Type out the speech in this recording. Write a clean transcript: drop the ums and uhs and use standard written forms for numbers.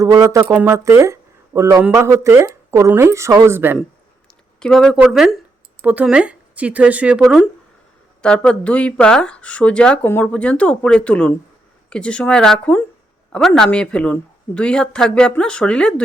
দুর্বলতা কমাতে ও লম্বা হতে করুন এই সহজ ব্যায়াম। কীভাবে করবেন? প্রথমে চিত হয়ে শুয়ে পড়ুন, তারপর দুই পা সোজা কোমর পর্যন্ত উপরে তুলুন, কিছু সময় রাখুন, আবার নামিয়ে ফেলুন। দুই হাত থাকবে আপনার শরীরের।